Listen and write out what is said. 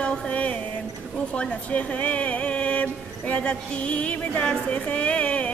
לבבכם ובכל נפשכם, וידעתם את ארצכם.